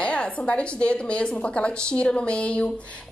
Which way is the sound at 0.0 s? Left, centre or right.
Centre.